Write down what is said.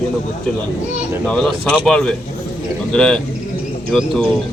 ಏನೋ ಗೊತ್ತಿಲ್ಲ, ನಾವೆಲ್ಲ ಸಹಬಾಳ್ವೆ ಅಂದರೆ ಇವತ್ತು.